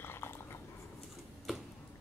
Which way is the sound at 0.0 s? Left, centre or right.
Left.